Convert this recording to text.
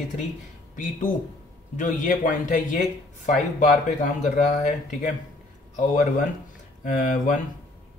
3 P2 जो ये point है ये 5 बार पे काम कर रहा है, ठीक है, ओवर 1 1।